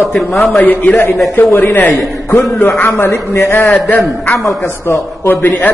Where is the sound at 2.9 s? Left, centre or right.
Left.